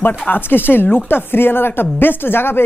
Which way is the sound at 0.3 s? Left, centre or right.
Left.